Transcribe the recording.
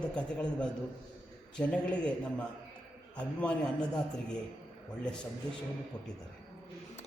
ಕಥೆಗಳನ್ನು ಬರೆದು ಜನಗಳಿಗೆ, ನಮ್ಮ ಅಭಿಮಾನಿ ಅನ್ನದಾತರಿಗೆ ಒಳ್ಳೆಯ ಸಂದೇಶವನ್ನು ಕೊಟ್ಟಿದ್ದಾರೆ.